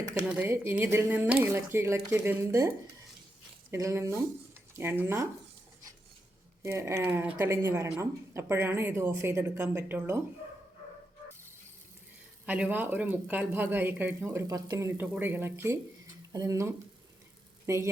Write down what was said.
നിൽക്കുന്നത്. ഇനി ഇതിൽ നിന്ന് ഇളക്കി ഇളക്കി വെന്ത് ഇതിൽ നിന്നും എണ്ണ തെളിഞ്ഞ് വരണം. അപ്പോഴാണ് ഇത് ഓഫ് ചെയ്തെടുക്കാൻ പറ്റുള്ളൂ. അലുവ ഒരു മുക്കാൽ ഭാഗമായി കഴിഞ്ഞു. ഒരു 10 മിനിറ്റ് കൂടി ഇളക്കി അതിൽ നിന്നും നെയ്യ്.